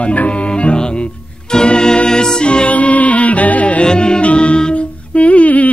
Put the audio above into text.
两人结成连理。